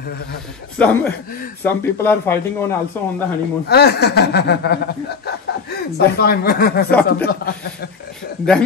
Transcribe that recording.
Some people are fighting on also on the honeymoon. Sometime. Then.